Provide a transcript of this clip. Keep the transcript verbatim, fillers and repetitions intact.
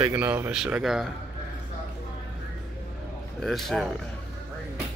Taking off and shit. I got that shit.